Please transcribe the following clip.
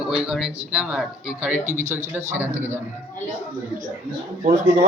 ওই ঘরে ছিলাম আর এই ঘরে টিভি চলছিল, সেখান থেকে জানলাম। কোন স্কুল তোমার?